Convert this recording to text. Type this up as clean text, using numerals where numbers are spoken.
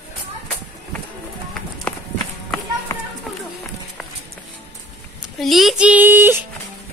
लीची।